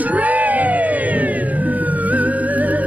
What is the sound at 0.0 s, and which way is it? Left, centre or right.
Music, right.